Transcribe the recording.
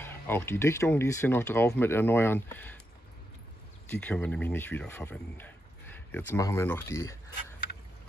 Auch die Dichtung, die ist hier noch drauf, mit erneuern. Die können wir nämlich nicht wieder verwenden. Jetzt machen wir noch die